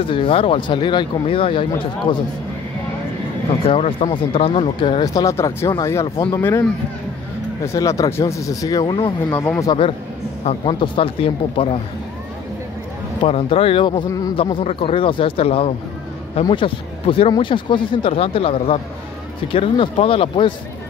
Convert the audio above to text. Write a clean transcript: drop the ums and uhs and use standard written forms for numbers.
De llegar o al salir hay comida y hay muchas cosas. Ok, ahora estamos entrando en lo que está la atracción ahí al fondo, miren. Esa es la atracción si se sigue uno. Nos vamos a ver a cuánto está el tiempo para entrar y luego damos un recorrido hacia este lado. Pusieron muchas cosas interesantes, la verdad. Si quieres una espada la puedes.